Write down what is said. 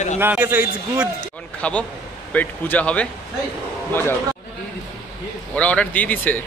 না, it's good. এখন খাবো, পেট পূজা হবে, মজা হবে। ওরা অর্ডার দিয়ে দিছে।